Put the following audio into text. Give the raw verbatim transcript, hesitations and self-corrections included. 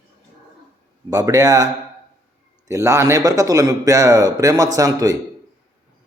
बाबड्या, ते लहान आहे बरं का, तुला मी प्या प्रेमात सांगतोय.